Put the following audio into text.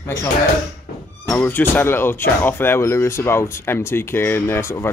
Make sure I'm And we've just had a little chat off there with Lewis about MTK and their sort of